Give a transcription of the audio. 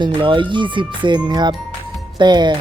120 เซนครับ แต่